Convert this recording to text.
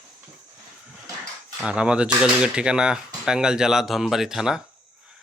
আর আমাদের যোগাযোগের ঠিকানা টাঙ্গাইল জেলা, ধনবাড়ি থানা।